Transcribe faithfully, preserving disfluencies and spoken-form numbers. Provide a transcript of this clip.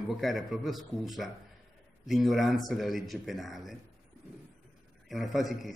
Invocare a propria scusa l'ignoranza della legge penale. È una frase che